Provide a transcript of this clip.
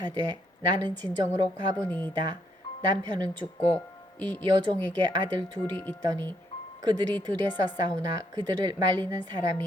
하되 나는 진정으로 과부니이다. 남편은 죽고 이 여종에게 아들 둘이 있더니 그들이 들에서 싸우나 그들을 말리는 사람이.